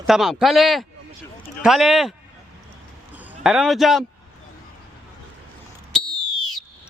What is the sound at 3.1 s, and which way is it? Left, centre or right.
Speech, centre.